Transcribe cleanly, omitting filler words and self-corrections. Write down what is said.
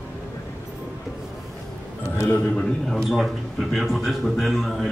Hello everybody. I was not prepared for this, but then I